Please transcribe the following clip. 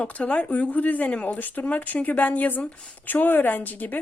Noktalar uyku düzenimi oluşturmak. Çünkü ben yazın çoğu öğrenci gibi